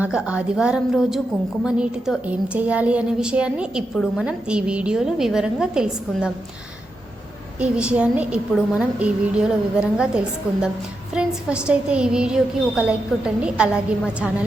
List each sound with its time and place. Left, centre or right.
0.0 s speech: centre
7.6 s speech: centre